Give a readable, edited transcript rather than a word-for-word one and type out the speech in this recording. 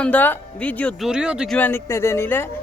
Anda video duruyordu güvenlik nedeniyle.